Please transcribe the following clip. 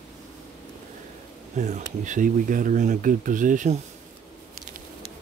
Now, you see we got her in a good position.